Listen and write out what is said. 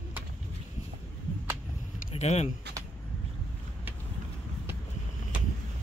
Pegangan.